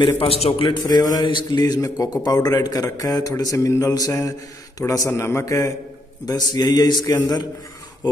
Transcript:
मेरे पास chocolate flavour है, इसके लिए इसमें cocoa powder add कर रखा है, थोड़े से मिनरल्स हैं, थोड़ा सा नमक है, बस यही है इसके अंदर।